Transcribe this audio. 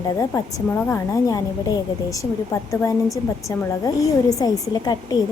പച്ചമുളകാണ്. ഞാനിവിടെ ഏകദേശം ഒരു 10-15 പച്ചമുളക് ഈ ഒരു സൈസിൽ കട്ട് ചെയ്ത്.